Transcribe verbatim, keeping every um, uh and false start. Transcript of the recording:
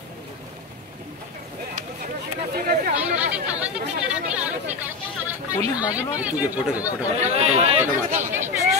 Police बाजूला. तू घे, फोटो घे, फोटो मार, फोटो मार, फोटो मार.